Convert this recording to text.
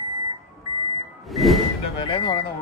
ഇതിന്റെ വില എന്ന് പറയുന്നത്.